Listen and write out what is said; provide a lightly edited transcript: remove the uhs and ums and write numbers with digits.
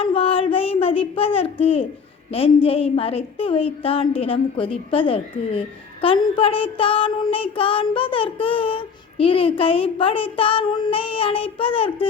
வாழ்வை மதிப்பதற்கு, நெஞ்சை மறைத்து வைத்தான் தினம் கொதிப்பதற்கு, கண் படைத்தான் உன்னை காண்பதற்கு, இரு கை படைத்தான் உன்னை அணைப்பதற்கு.